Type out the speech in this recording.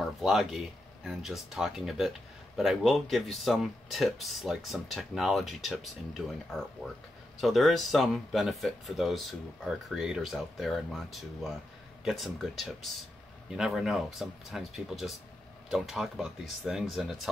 Vloggy and just talking a bit, but I will give you some tips, like some technology tips in doing artwork. So there is some benefit for those who are creators out there and want to get some good tips. You never know. Sometimes people just don't talk about these things, and it's